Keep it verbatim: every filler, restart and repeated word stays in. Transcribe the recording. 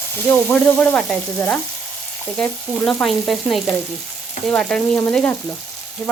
म्हणजे ओबडधोबड वाटायचं जरा, ते काय पूर्ण फाईन पेस्ट नाही करायची. ते वाटण मी ह्यामध्ये घातलं. हे.